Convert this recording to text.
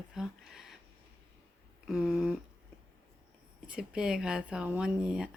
그래서 집회에 가서 어머니.